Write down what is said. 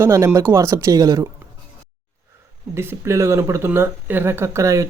నా నెంబర్కు వాట్సాప్ చేయగలరు. డిస్ప్లేలో కనపడుతున్న ఎర్ర కక్కరాయి.